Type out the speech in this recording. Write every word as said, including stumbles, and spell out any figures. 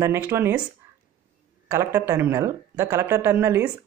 The next one is collector terminal. The collector terminal is